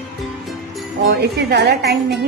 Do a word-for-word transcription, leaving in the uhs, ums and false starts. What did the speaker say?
और इसे ज़्यादा टाइम नहीं।